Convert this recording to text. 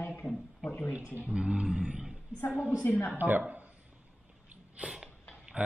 Bacon, what you're eating. Is that what was in that box? Yep.